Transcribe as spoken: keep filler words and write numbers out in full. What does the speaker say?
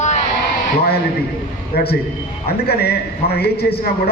Loyalty, that's it. అందుకనే మనం ఏం చేసినా కూడా.